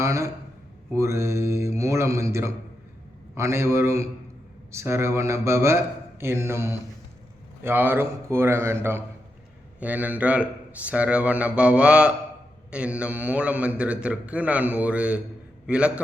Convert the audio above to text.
ஒரு மூல மந்திரம். அனைவரும் சரவணபவ என்னும் யாரும் கூற வேண்டாம். ஏனென்றால் சரவணபவா என்னும் மூல மந்திரத்திற்கு நான் ஒரு விளக்கம்.